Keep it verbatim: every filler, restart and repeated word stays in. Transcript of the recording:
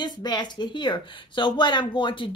This basket here. So what I'm going to